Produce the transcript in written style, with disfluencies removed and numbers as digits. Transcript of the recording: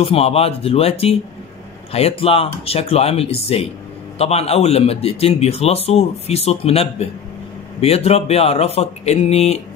شوف مع بعض دلوقتي هيطلع شكله عامل إزاي. طبعا أول لما الدقيقتين بيخلصوا في صوت منبه بيضرب بيعرفك ان.